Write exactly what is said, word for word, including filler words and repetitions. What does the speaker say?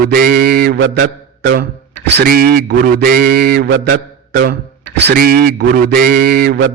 Gurudev Datta, Shri Gurudev Datta, Shri Gurudev.